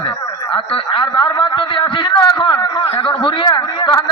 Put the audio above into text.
আর তো আর বারবার যদি আসিস না এখন এখন ঘুরিয়ে তখন।